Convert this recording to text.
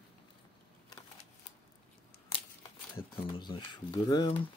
Это мы, значит, убираем.